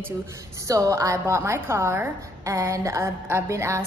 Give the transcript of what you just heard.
So I bought my car, and I've been asked.